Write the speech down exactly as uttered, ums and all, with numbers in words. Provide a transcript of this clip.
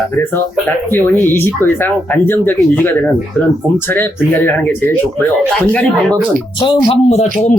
그래서 낮 기온이 이십 도 이상 안정적인 유지가 되는 그런 봄철에 분갈이를 하는 게 제일 좋고요. 분갈이 방법은 처음 화분보다 조금